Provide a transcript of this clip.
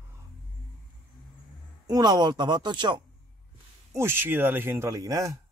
Una volta fatto ciò, uscite dalle centraline.